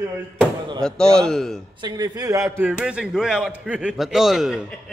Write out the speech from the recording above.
Ya iki, Mas Ora. Betul. Ya, sing review ya dhewe, sing duwe awak dhewe. Betul.